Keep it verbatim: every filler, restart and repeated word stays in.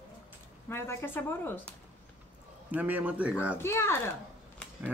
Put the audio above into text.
Mas até que é saboroso. Não é meio amanteigado. Kiara!